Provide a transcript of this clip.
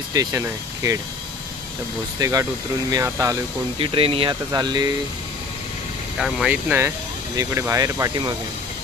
Station आहे खेड. तर भोस्ते घाट उतरून मी आता आलो. कोणती ट्रेन ही आता चालली काय माहीत नाही. मी इकडे बाहेर पाठीमागे आहे.